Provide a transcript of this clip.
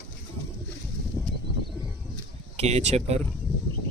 Queche पर।